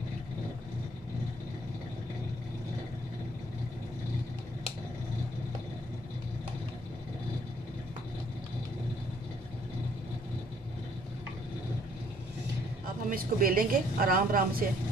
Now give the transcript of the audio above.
अब हम इसको बेलेंगे आराम आराम से।